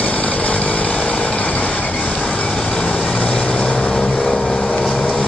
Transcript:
(no speech)